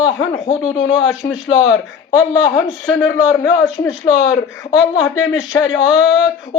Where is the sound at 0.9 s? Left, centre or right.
Left.